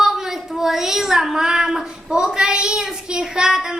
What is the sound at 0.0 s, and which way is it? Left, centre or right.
A woman's voice, centre.